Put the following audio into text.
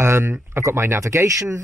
I've got my navigation.